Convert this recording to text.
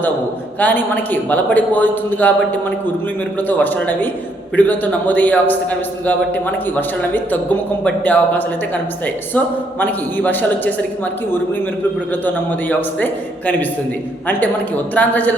కానీ మనకి బలపడిపోతుంది కాబట్టి మనకి ఉరుములు మెరుపులతో వర్షాలు అనేవి పిడుగులతో నమోదయ్యే అవకాశం కనిపిస్తుంది. కాబట్టి మనకి వర్షాలు అనేవి తగ్గుముఖం పట్టే అవకాశాలు అయితే కనిపిస్తాయి. సో మనకి ఈ వర్షాలు వచ్చేసరికి మనకి ఉరుములు మెరుపులు పిడుగులతో నమోదయ్యే అవకాశం కనిపిస్తుంది. అంటే మనకి ఉత్తరాంధ్ర జిల్లా.